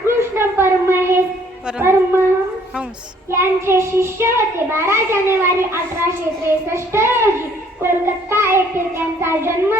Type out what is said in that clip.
कृष्ण परमहंस हंस यांचे शिष्य होते. 12 जानेवारी 1863 रोजी कोलकाता येथे त्यांचा जन्म.